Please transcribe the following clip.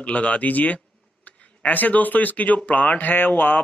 लगा दीजिए। ऐसे दोस्तों इसकी जो प्लांट है वो आप